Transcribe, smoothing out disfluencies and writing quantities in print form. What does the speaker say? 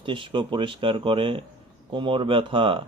মস্তিষ্ক পরিষ্কার করে, কোমর ব্যথা।